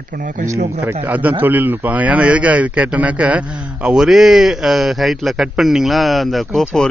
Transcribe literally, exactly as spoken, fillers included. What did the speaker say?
பண்ணுவோம். கொஞ்சம் slow. Correct, அதுதான் தொழில்நுட்பம். ஏன்னா எதுக்காக இது கேட்டேனாக்க, ஒரே ஹைட்ல கட் பண்ணீங்களா அந்த கோஃபோர்.